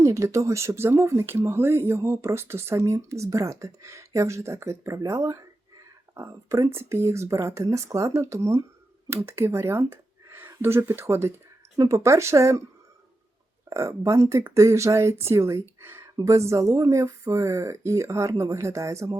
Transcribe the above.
Для того, щоб замовники могли його просто самі збирати. Я вже так відправляла. В принципі, їх збирати не складно, тому такий варіант дуже підходить. Ну, по-перше, бантик доїжджає цілий, без заломів і гарно виглядає.